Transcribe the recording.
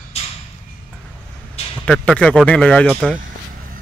Tractor के according लगाया जाता है।